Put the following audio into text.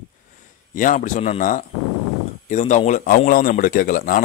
ஏன் அப்படி சொன்னேன்னா, இது வந்து அவங்களாம் வந்து நம்மகிட்ட கேட்கல, நானாக.